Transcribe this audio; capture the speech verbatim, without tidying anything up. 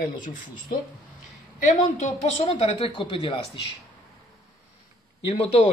Sul fusto e monto, posso montare tre coppie di elastici. Il motore.